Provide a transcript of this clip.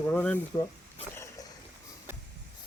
Bonjour madame, dites-moi.